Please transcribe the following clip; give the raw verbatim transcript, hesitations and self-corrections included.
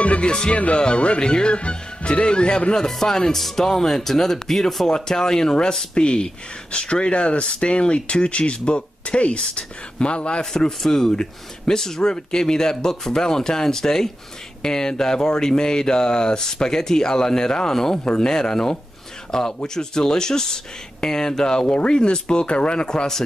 To the Hacienda, Rivet here. Today we have another fine installment, another beautiful Italian recipe, straight out of Stanley Tucci's book, Taste, My Life Through Food. Missus Rivet gave me that book for Valentine's Day, and I've already made uh, spaghetti alla Nerano, or Nerano, uh, which was delicious. And uh, while reading this book, I ran across a